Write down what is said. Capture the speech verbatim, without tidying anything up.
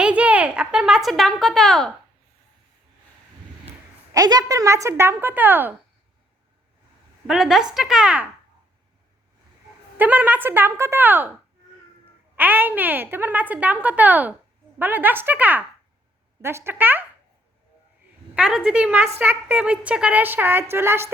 এই যে আপনার মাছের দাম কত? এই যে আপনার মাছের দাম কত? বলো দশ টাকা। তোমার মাছের দাম কত? এই মেয়ে, তোমার মাছের দাম কত? বলো দশ টাকা। দশ টাকা। কারো যদি মাছ রাখতে ইচ্ছে করে চলে আসতে।